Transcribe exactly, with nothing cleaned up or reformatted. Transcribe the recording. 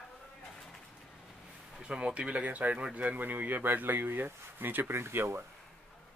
इसमें मोती भी लगे हैं, साइड में डिजाइन बनी हुई है, बेल्ट लगी हुई है, नीचे प्रिंट किया हुआ है।